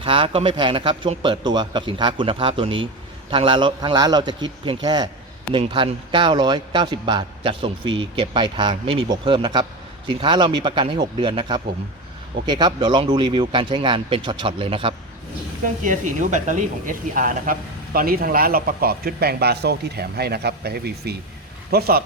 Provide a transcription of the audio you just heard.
ค้าก็ไม่แพงนะครับ ช่วงเปิดตัวกับสินค้าคุณภาพตัวนี้ ทางร้านเราจะคิดเพียงแค่ 1,990 บาท จัดส่งฟรีเก็บปลายทางไม่มีบวกเพิ่มนะครับ สินค้าเรามีประกันให้ 6 เดือนนะครับผม โอเคครับ เดี๋ยวลองดูรีวิวการใช้งานเป็นช็อตๆเลยนะครับ เครื่องเจียร์4นิ้วแบตเตอรี่ของ STR นะครับ ตอนนี้ทางร้านเราประกอบชุดแปลงบาโซ่ที่แถมให้นะครับ ไปให้ฟรีๆทดสอบ